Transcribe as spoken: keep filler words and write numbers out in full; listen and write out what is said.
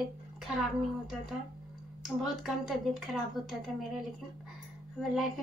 ख़राब नहीं होता था, बहुत कम तबीयत ख़राब होता था मेरा। लेकिन हमारे लाइफ में।